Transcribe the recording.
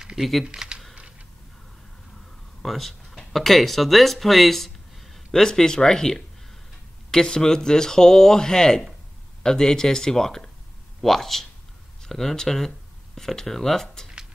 You could watch. Okay, so this piece right here gets to move this whole head of the AT-ST Walker. Watch. So I'm gonna turn it. If I turn it left,